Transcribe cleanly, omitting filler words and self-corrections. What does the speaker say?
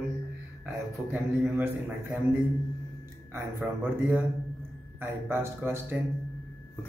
I have four family members in my family. I am from Bardiya. I passed class 10.